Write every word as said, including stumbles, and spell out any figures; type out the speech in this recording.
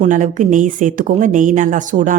அளவுக்கு நெய் சேர்த்துக்கோங்க. நெய் நல்லா சூடாக.